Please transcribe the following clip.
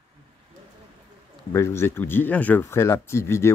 Ben, je vous ai tout dit, hein, je ferai la petite vidéo.